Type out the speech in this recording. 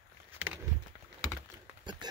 But